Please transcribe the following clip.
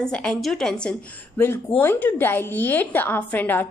Angiotensin will going to dilate the afferent.